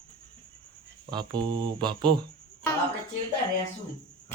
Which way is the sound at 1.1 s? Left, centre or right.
Centre.